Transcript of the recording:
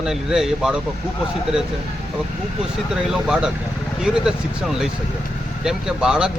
લીધે એ બાળકો કુપોષિત રહે છે. હવે કુપોષિત રહેલો બાળક કેવી રીતે શિક્ષણ લઈ શકે? કેમ કે બાળક